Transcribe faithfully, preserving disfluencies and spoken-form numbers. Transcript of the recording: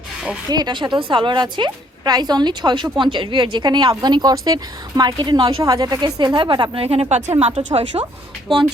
ওকে, এটার সাথেও সালোয়ার আছে। প্রাইস অনলি ছয়শো পঞ্চাশ। ভিউয়ার, যেখানে আফগানি কর্সেট মার্কেটে নয়শো হাজার টাকায় সেল হয়, বাট আপনারা এখানে পাচ্ছেন মাত্র ছয়শো পঞ্চাশ।